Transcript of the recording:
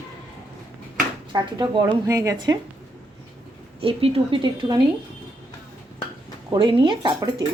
চাটুটা গরম হয়ে গেছে, এপিট উপিট একটুখানি করে নিয়ে তারপরে তেল।